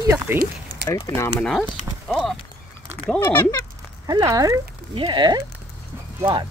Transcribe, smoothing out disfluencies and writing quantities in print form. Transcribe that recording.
I think. Oh, bananas. Oh, gone. Hello. Yeah. What?